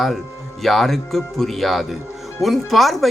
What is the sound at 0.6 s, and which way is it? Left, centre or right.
A man's voice, centre.